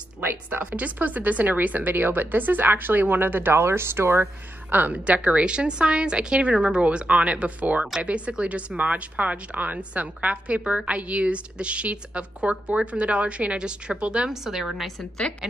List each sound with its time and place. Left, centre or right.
0.2 s speech: right
0.7 s speech: right
4.6 s a woman's voice: right
14.3 s a woman's voice: centre